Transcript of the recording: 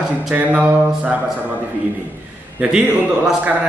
Di channel Sahabat Satwa TV ini. Jadi untuk Laskar.